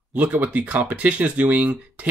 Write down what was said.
Look at what the competition is doing.